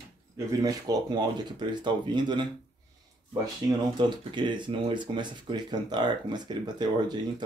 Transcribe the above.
Eu viro e mexo, coloco um áudio aqui pra eles estar ouvindo, né? Baixinho, não tanto, porque senão eles começam a querer cantar, começam a querer bater ordem aí, então.